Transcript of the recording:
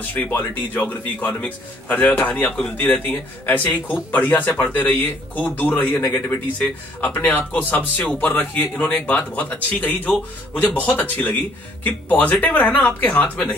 History, polity, geography, economics, हर जगह कहानी आपको मिलती रहती है। ऐसे ही खूब बढ़िया से पढ़ते रहिए, खूब दूर रहिए नेगेटिविटी से, अपने आप को सबसे ऊपर रखिए। इन्होंने एक बात बहुत अच्छी कही जो मुझे बहुत अच्छी लगी कि पॉजिटिव रहना आपके हाथ में नहीं।